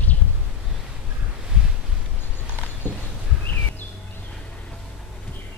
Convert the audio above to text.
(no speech)